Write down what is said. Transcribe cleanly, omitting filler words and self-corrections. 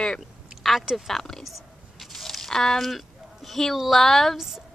Active families. He loves